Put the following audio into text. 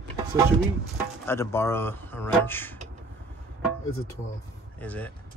So should we? I had to borrow a wrench. It's a 12. Is it?